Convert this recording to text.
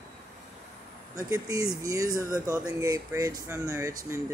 Look at these views of the Golden Gate Bridge from the Richmond